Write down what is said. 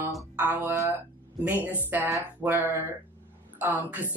Our maintenance staff were